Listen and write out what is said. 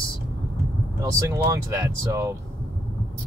And I'll sing along to that. So.